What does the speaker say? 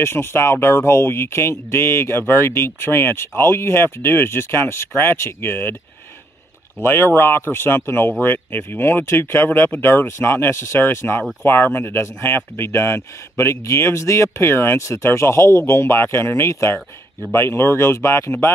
Traditional style dirt hole, you can't dig a very deep trench. All you have to do is just kind of scratch it good, lay a rock or something over it. If you wanted to, cover it up with dirt. It's not necessary. It's not a requirement. It doesn't have to be done. But it gives the appearance that there's a hole going back underneath there. Your bait and lure goes back in the back.